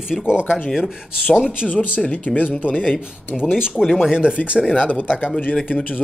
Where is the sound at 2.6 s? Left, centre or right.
Centre.